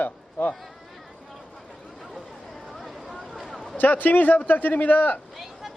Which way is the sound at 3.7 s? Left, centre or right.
Left.